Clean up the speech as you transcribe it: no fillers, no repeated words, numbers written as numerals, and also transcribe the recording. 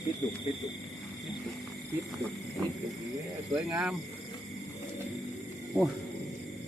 พิษดุกพิษดุกพิษดุกพิษดุกพิษดุกสวยงาม โอ้